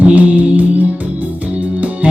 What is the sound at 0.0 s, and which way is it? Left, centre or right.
Music, right.